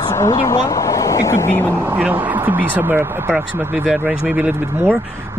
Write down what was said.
Older one. It could be even, you know, it could be somewhere approximately that range, maybe a little bit more.